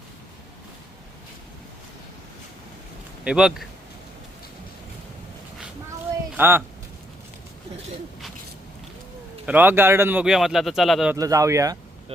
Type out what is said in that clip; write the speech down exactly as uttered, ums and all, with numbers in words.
हे बघ. हा, रॉक गार्डन बघूया म्हटलं. आता चला, आता म्हटलं जाऊया.